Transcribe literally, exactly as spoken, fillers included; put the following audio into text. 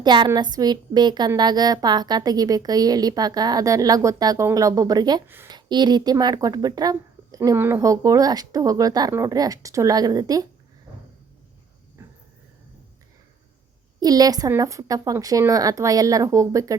ಯಾರನ್ನ ಸ್ವೀಟ್ ಬೇಕಂದಾಗ ಪಾಕ ತೆಗಿಬೇಕು, ಎಳ್ಳು ಪಾಕ ಅದೆಲ್ಲ ಗೊತ್ತಾಗೋಂಗಿಲ್ಲ ಒಬ್ಬೊಬ್ಬರಿಗೆ. ಈ ರೀತಿ ಮಾಡಿಕೊಟ್ಬಿಟ್ರೆ ನಿಮ್ಮನ್ನ ಹೊಗಳು ಅಷ್ಟು ಹೊಗಳ್ತಾರೆ ನೋಡಿರಿ, ಅಷ್ಟು ಚಲೋ ಆಗಿರ್ತೈತಿ. ಇಲ್ಲೇ ಸಣ್ಣ ಪುಟ್ಟ ಫಂಕ್ಷನ್ ಅಥವಾ ಎಲ್ಲರೂ ಹೋಗ್ಬೇಕು.